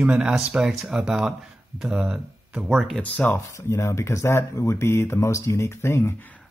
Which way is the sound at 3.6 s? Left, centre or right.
Left.